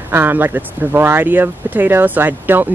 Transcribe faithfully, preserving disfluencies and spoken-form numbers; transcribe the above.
um, like the, the variety of potatoes. So I don't